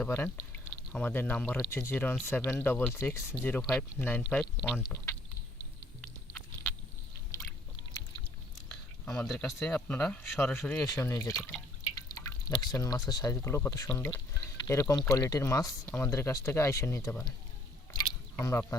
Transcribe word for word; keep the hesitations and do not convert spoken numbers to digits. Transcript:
পারেন। আমাদের নাম্বার হচ্ছে zero one seven double six zero five nine five one two. আমাদের কাছে আপনারা সরাসরি এসেও নিয়ে যেতে পারেন। দেখছেন মাছের সাইজগুলো কত সুন্দর। এরকম কোয়ালিটির মাছ আমাদের কাছ থেকে এসে নিতে পারেন। আমরা আপনার।